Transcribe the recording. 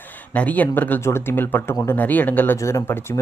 நிறைய நண்பர்கள் ஜோதிடத்தின் மேல் பட்டு கொண்டு நிறைய இடங்களில் ஜோதிடம் படிச்சுமே.